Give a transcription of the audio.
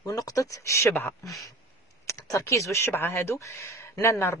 ونقطة الشبعه. التركيز والشبعه هادو نانا.